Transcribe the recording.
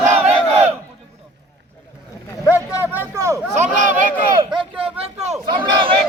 ಬೇಕೇ ಬೇಕು, ಸಂಬಳ ಬೇಕು, ಬೇಕೇ ಬೇಕು. ಸಂಬಳ.